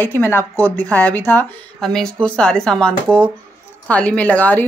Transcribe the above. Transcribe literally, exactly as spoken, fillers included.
थी, मैंने आपको दिखाया भी था। अब मैं इसको सारे सामान को थाली में लगा रही हूँ।